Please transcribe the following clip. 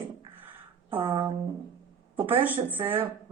По-перше, це